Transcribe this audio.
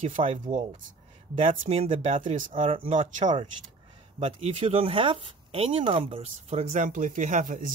Volts. That's mean the batteries are not charged. But if you don't have any numbers, for example, if you have